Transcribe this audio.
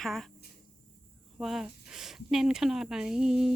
คะ ว่า แน่นขนาดไหน